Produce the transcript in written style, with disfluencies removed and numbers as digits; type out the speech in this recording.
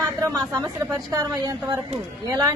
మాత్రం మా సమస్యల పరిష్కారం అయ్యేంత వరకు ఎలాంటి.